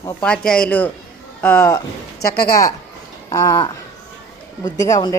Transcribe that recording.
ఉపాధ్యాయులు చక్కగా బుద్ధిగా ఉండే.